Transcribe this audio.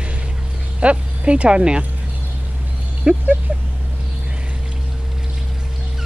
Oh, pee time now.